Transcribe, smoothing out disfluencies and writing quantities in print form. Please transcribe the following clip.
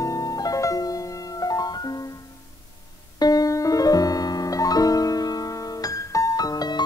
(no speech)